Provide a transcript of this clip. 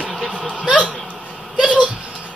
No! Get the ball!